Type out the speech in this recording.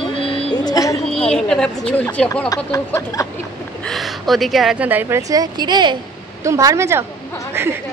এছাড়া খুব ভালো একটা ব্যাপার চলছে আমার আপাতত। ওদিকে আরেকজন দাঁড়িয়ে পড়েছে। কি রে, তুমি ভাড় মে যাও।